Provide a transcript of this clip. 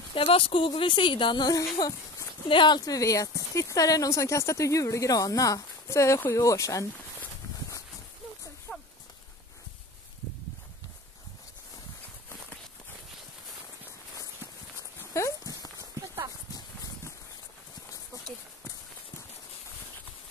Det var skog vid sidan och det är allt vi vet. Titta, det är någon som kastat ur julgrana för 7 år sedan. Hund? Vänta. Okej.